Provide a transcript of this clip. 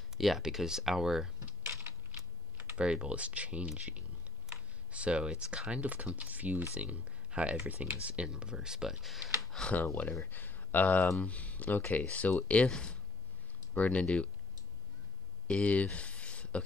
Yeah, because our variable is changing. So it's kind of confusing how everything is in reverse, but whatever. Okay, so if we're gonna do if,